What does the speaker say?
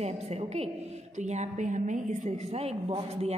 Steps है। Okay, तो यहाँ पे हमें इस तरीके से एक बॉक्स दिया।